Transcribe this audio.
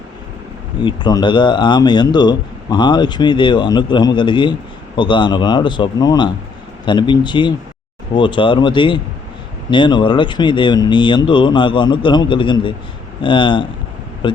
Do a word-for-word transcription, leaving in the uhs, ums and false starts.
ఇట్లుండగా ఆమె యందు మహాలక్ష్మీదేవి అనుగ్రహము కలిగి ఒకానొకనాడు స్వప్నమున కనిపించి, ఓ చారుమతి, నేను వరలక్ష్మీదేవిని, నీ యందు నాకు అనుగ్రహం కలిగినది.